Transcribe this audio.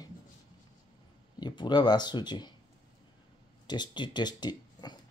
ଇଏ ପୁରା ବାସୁଛି, ଟେଷ୍ଟି ଟେଷ୍ଟି।